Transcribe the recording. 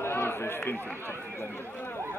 Boże Święty.